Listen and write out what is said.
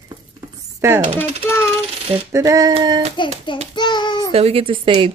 So, da, da, da. So we get to save